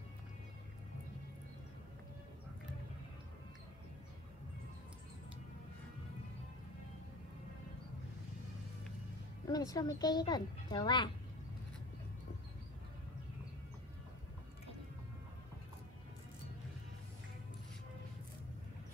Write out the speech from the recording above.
មានឆ្លុះមីគីកូនចូលអា។